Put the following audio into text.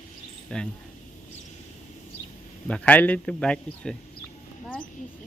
બા ખાઈ લીધું? બાકી છે? બાકી છે.